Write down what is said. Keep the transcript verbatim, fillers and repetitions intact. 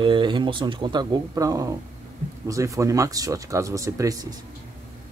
É, remoção de conta Google para o Zenfone Max Shot, caso você precise.